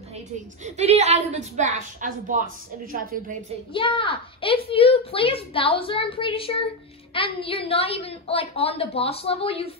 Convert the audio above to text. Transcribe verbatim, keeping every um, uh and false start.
Paintings. They didn't add him in Smash as a boss in Enchanting Paintings. Yeah, if you play as Bowser, I'm pretty sure, and you're not even like on the boss level, you.